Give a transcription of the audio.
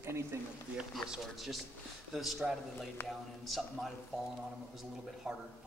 Anything of the ichthyosaur. It's just the strata they laid down and something might have fallen on them. It was a little bit harder.